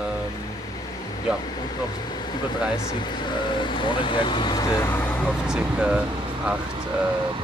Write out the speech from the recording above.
Ja, und noch über 30 Drohnenherkünfte auf ca. 8.